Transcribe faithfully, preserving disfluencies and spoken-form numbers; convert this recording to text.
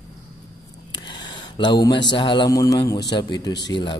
Lau masaha lamun mangusap itu sila.